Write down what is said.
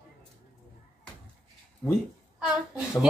Oui. Ah. Ça va?